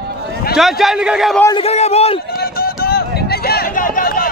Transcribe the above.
चल चल, निकल गया बॉल, निकल गया बॉल।